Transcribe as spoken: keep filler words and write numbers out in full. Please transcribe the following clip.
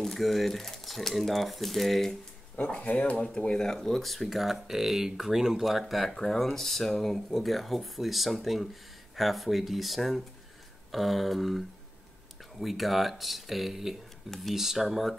Good to end off the day. Okay, I like the way that looks. We got a green and black background, so we'll get hopefully something halfway decent. Um, we got a V-Star marker.